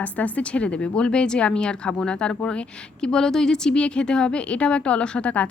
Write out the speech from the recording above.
আস্তে আস্তে ছেড়ে দেবে, বলবে যে আমি আর খাবো না। তারপরে কী বলো তো, ওই যে চিবিয়ে খেতে হবে, এটাও একটা অলসতা কাজ।